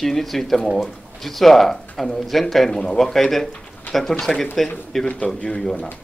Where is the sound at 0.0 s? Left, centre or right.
Centre.